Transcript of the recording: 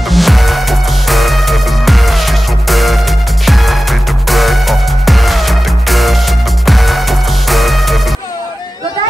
Tot.